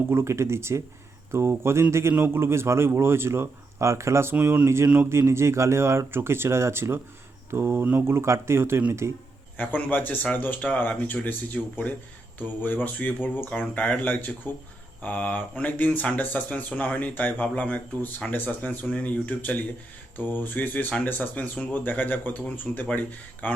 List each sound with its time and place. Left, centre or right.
0.1 s speech: right
9.6 s speech: left